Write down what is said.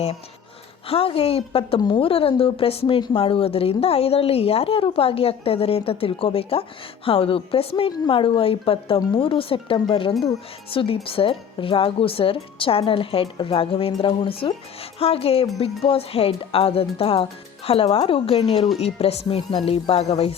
ಹಾಗೆ 23ರಂದು press meet ಮಾಡುವುದರಿಂದ ಇದರಲ್ಲಿ ಯಾರ್ಯಾರು ಭಾಗಿಯಾಗ್ತಾ ಇದ್ದಾರೆ ಅಂತ ತಿಳ್ಕೊಬೇಕಾ? ಹೌದು, ಪ್ರೆಸ್ ಮೀಟ್ ಮಾಡುವ 23 ಸೆಪ್ಟೆಂಬರ್ರಂದು Sudeep sir, Raghu sir, channel head Raghavendra Hunsur ಹಾಗೆ big boss head ಆದಂತಹ ಹಲವಾರು ಗಣ್ಯರು ಈ ಪ್ರೆಸ್ ಮೀಟ್ನಲ್ಲಿ.